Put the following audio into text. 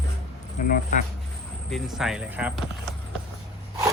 นาโนตัก ดินใส่เลยครับ